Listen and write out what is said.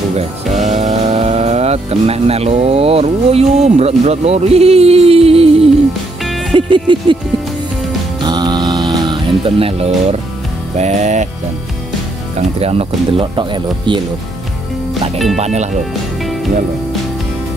Oke, set kena neh, lur. Wuyu, mbrot-mbrot, lur. Ah, enten neh, lur. Peh, jan. Kang Triano gendelok tok ya, lur. Piye, lur? Tak kei umpane lah, lur. Iya, lur.